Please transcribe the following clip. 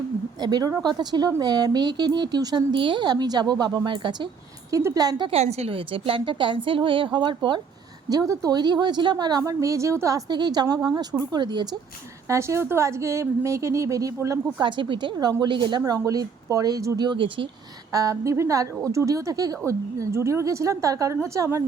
বেরোনোর কথা ছিল মেয়েকে নিয়ে টিউশন দিয়ে আমি যাব বাবা মায়ের কাছে, কিন্তু প্ল্যানটা ক্যান্সেল হয়েছে। প্ল্যানটা ক্যান্সেল হওয়ার পর যেহেতু তৈরি হয়েছিলাম আর আমার মেয়ে যেহেতু আজ থেকেই জামা ভাঙা শুরু করে দিয়েছে, সেহেতু আজকে মেয়েকে নিয়ে বেরিয়ে পড়লাম খুব কাছে পিঠে। রঙ্গোলি গেলাম, রঙ্গোলির পরে জুডিও গেছি, বিভিন্ন আর জুডিও থেকে জুডিও গেছিলাম, তার কারণ হচ্ছে আমার।